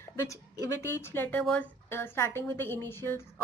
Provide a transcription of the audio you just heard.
which with each letter was starting with the initials.